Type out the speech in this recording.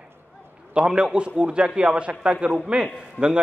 तो हमने उस ऊर्जा की आवश्यकता के रूप में गंगा।